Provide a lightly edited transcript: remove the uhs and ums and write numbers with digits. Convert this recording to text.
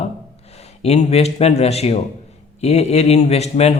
Investment ratio. এ এর investment.